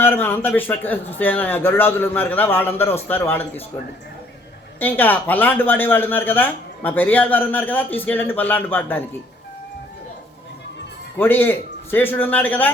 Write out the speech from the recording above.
మన అంత విశ్వ గరుడాదులు ఉన్నారు కదా, వాళ్ళందరూ వస్తారు, వాళ్ళని తీసుకోండి. ఇంకా పల్లాండు పాడే వాళ్ళు ఉన్నారు కదా, మా పెరియాళ్వారు ఉన్నారు కదా, తీసుకెళ్ళండి పల్లాండు పాడడానికి. కొడి శేషుడు ఉన్నాడు కదా,